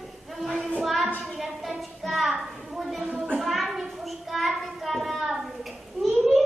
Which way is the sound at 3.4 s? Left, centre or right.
Centre.